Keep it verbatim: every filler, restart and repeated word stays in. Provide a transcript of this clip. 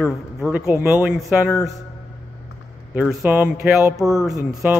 Vertical milling centers. There's some calipers and some.